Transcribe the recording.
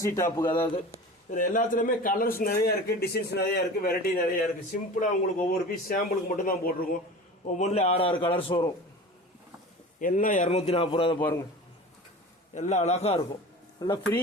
டாப்புக்கு. அதாவது இதில் எல்லாத்துலேயுமே கலர்ஸ் நிறையா இருக்குது, டிசைன்ஸ் நிறையா இருக்குது, வெரைட்டி நிறையா இருக்குது. சிம்பிளாக உங்களுக்கு ஒவ்வொரு பீஸ் சாம்பிளுக்கு மட்டும் தான் போட்டிருக்கோம். ஒவ்வொன்றில் ஆறு ஆறு கலர்ஸ் வரும். எல்லாம் 240 ரூபா தான் பாருங்கள். எல்லாம் அழகாக இருக்கும். நல்லா ஃப்ரீ.